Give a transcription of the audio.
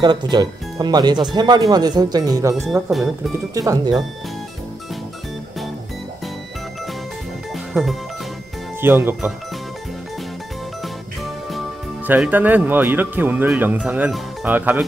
발가락 부절 한 마리에서 세 마리만의 사육장이라고 생각하면 그렇게 좁지도 않네요. 귀여운 것 봐. 자, 일단은 뭐 이렇게 오늘 영상은 가볍게.